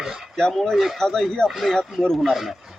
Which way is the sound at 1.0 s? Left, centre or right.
Centre.